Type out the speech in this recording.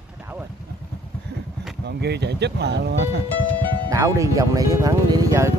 Đảo rồi. Còn kia chạy chết mà luôn á. Đảo đi vòng này chứ khoảng đi giờ.